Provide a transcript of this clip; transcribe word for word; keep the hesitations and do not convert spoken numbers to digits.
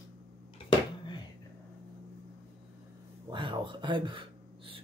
All right. Wow, I'm